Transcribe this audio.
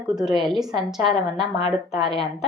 ಕುದುರೆಯಲ್ಲಿ ಸಂಚಾರವನ್ನು ಮಾಡುತ್ತಾರೆ ಅಂತ.